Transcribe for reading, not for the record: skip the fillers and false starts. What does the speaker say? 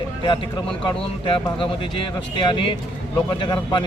ते अतिक्रमण काढून त्या भागामध्ये जे रस्ते आणि लोकांच्या घरात पाणी.